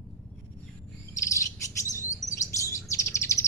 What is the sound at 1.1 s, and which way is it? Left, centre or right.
Bird, left.